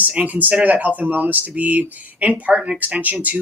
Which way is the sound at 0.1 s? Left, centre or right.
Right.